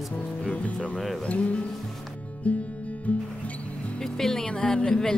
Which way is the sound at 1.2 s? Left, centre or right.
Left.